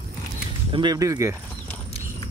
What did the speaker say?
தம்பி எப்படி இருக்கு?